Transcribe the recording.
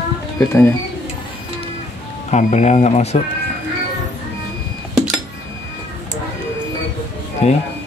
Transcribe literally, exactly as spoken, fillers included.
Petanya kabelnya nggak masuk. Oke.